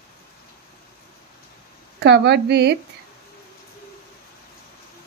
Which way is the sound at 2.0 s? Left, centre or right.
Right.